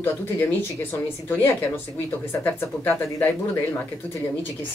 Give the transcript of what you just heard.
A tutti gli amici che sono in sintonia, che hanno seguito questa terza puntata di Dai Burdel, ma anche a tutti gli amici che si